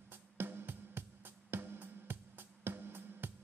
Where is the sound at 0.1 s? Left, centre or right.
Right.